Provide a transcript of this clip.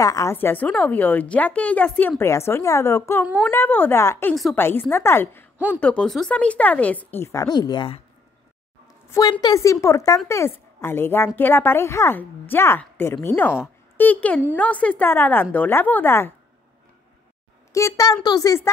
Hacia su novio, ya que ella siempre ha soñado con una boda en su país natal, junto con sus amistades y familia. Fuentes importantes alegan que la pareja ya terminó y que no se estará dando la boda que tanto se está.